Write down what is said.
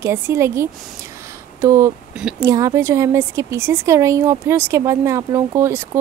कैसी लगी। तो यहाँ पे जो है मैं इसके पीसेस कर रही हूँ और फिर उसके बाद मैं आप लोगों को इसको।